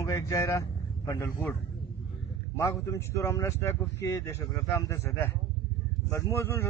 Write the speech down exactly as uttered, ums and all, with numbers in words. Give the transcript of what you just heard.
یک جای را پندل گوڑ. ما گفتم چطور حمله شده؟ گفت که دهشتگردا آمده زده. بعد مو از اون.